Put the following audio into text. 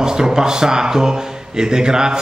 Nostro passato ed è grazie.